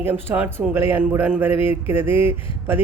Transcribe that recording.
Starts உங்களை அன்புடன் வரவேற்கிறது.